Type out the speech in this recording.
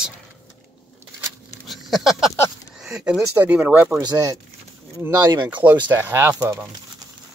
And this doesn't even represent, not even close to half of them.